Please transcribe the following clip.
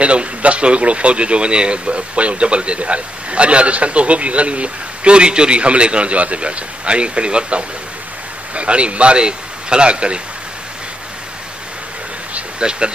هيڏو دستو هڪڙو فوج جو وڃي پويون جبل تي نهاري، اڃا ڏسن ته هو به غنيم چوري چوري حملي ڪرڻ جي واسطي پيا اچن. ۽ کڻي ورتائون هنن کي، هڻي ماري فنا ڪري لشڪر.